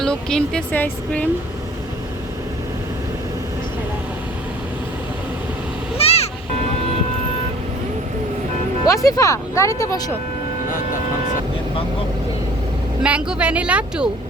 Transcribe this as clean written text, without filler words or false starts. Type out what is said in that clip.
লোক কিনতেছে আইসক্রিম। ওয়াসিফা, গাড়িতে বসো। Mango vanilla 2।